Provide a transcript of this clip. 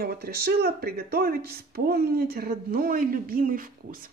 Я вот решила приготовить, вспомнить родной любимый вкус.